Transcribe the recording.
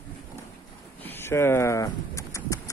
Ша.